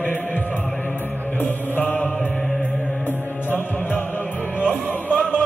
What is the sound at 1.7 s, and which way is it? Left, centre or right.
Mantra, left.